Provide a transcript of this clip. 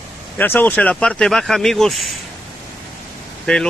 Ya estamos en la parte baja, amigos, de